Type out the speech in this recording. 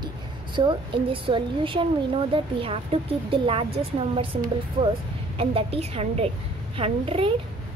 So in this solution we know that we have to keep the largest number symbol first, and that is 100. 100.